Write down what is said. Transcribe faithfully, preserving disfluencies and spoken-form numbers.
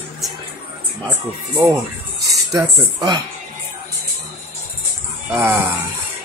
Michael Floyd stepping up. Ah.